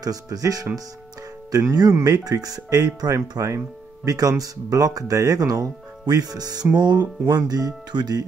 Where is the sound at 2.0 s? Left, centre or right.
Right.